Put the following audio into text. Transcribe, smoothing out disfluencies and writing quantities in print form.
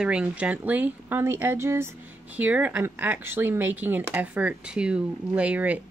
Layering gently on the edges. Here, I'm actually making an effort to layer it.